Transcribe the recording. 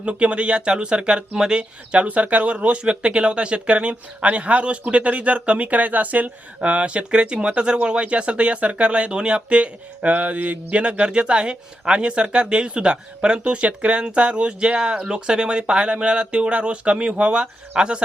निवडणुकीमध्ये या चालू सरकारमध्ये चालू सरकारवर रोष व्यक्त केला होता शेतकऱ्यांनी आणि हा रोष कुठेतरी जर कमी करायचा असेल, शेतकऱ्याची मतं जर वळवायची असेल तर या सरकारला हे दोन्ही हप्ते देणं गरजेचं आहे आणि हे सरकार देईल सुद्धा. परंतु शेतकऱ्यांचा रोष ज्या लोकसभेमध्ये पाहायला मिळाला तेवढा रोष कमी व्हावा असं.